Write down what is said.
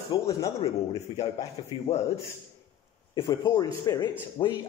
Of all, there's another reward if we go back a few words. If we're poor in spirit, we